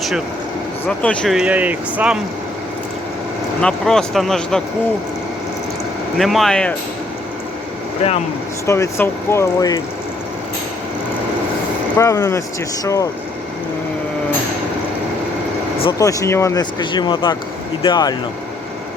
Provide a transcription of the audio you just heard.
Що заточую я їх сам на просто наждаку. Немає прям 100% впевненості, що заточені вони, скажімо так, ідеально.